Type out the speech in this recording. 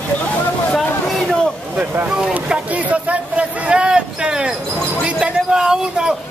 Sandino nunca quiso ser presidente y tenemos a uno.